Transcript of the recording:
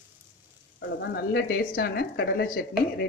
அவ்வளோதான், நல்ல டேஸ்டான கடலை சட்னி.